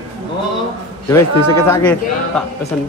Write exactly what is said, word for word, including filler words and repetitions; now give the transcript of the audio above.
Oh. Ya wis disekecake tak pesen.